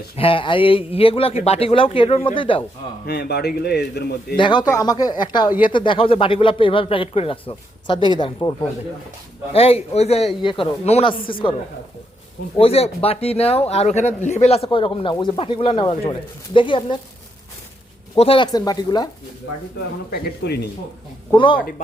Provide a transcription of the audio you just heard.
হ্যাঁ, আর এই ইয়েগুলা কি বাটিগুলাও কি এর মধ্যেই দাও? হ্যাঁ, বাড়িগুলো এদের মধ্যে। দেখাও তো আমাকে একটা ইয়েতে দেখাও যে বাটিগুলা এভাবে প্যাকেট করে রাখছো। স্যার দেখি, দেখেন পর পর দেখি। এই ওই যে ইয়ে করো, নমুনা সিজ করো, ওই যে বাটি নাও, আর ওখানে লেবেল আছে কয় রকম নাও, ওই যে বাটিগুলা নাও আগে সবাই। দেখি আপনার কোথায় রাখছেন বাটিগুলা? বাটি তো এখনো প্যাকেট করিনি। কোনো। বাটি।